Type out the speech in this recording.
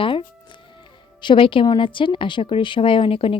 সবাই কেমন আছেন? আশা করি সবাই অনেক অনেক।